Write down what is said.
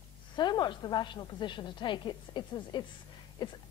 So much the rational position to take. It's